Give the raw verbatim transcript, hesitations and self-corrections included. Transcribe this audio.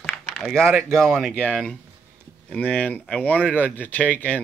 I got it going again, and then I wanted to take and